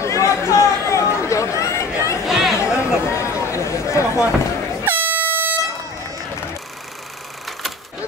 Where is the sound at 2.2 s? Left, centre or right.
Centre.